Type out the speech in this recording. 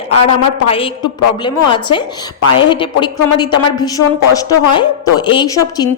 আর আমার পায়ে একটু প্রবলেমও আছে, পায়ে হেঁটে পরিক্রমা দিতে আমার ভীষণ কষ্ট হয়। তো এই সব চিন্তা।